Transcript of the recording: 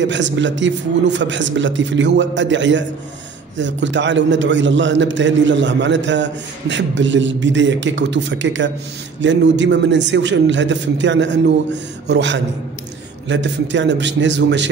بحزب اللطيف ونوفى بحزب اللطيف اللي هو أدعياء. قل تعالوا ندعو إلى الله نبتهل إلى الله. معناتها نحب البداية كيكة وتوفى كيكة، لأنه ديما ما ننساوش أن الهدف نتاعنا أنه روحاني، الهدف نتاعنا باش نهزوا.